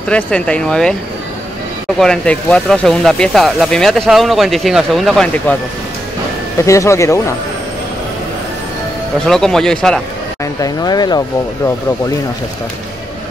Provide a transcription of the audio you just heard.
3,39. 44, segunda pieza. La primera te sale 1,45, la segunda 44. Es que yo solo quiero una. Pero solo como yo y Sara. 49 los brocolinos estos.